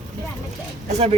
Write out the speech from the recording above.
Sabi.